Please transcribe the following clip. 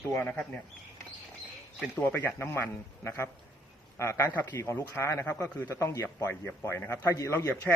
ตัวนะครับเนี่ย เป็นตัวประหยัดน้ำมันนะครับ การขับขี่ของลูกค้านะครับ ก็คือจะต้องเหยียบปล่อยเหยียบปล่อยนะครับ ถ้าเราเหยียบแช่